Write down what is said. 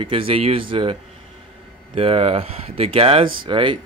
Because they use the gas, right?